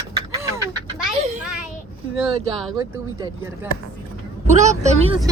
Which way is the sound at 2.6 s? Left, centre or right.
Centre.